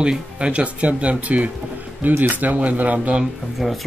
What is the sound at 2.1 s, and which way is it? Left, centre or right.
Speech, right.